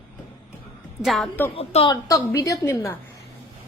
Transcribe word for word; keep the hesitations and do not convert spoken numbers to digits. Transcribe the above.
যা, তো তোর তোক ভিডিওত নিম না।